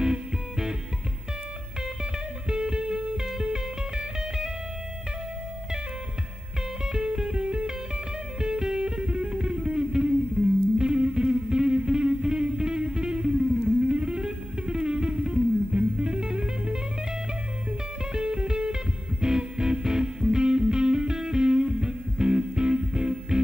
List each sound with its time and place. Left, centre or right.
0.0 s music: centre
2.5 s music: centre
6.9 s music: centre
18.1 s music: right